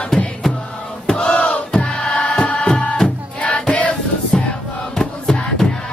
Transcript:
Também vão voltar. E a Deus do céu vamos agradecer.